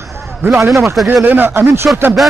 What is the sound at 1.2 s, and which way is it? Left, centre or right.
Speech, right.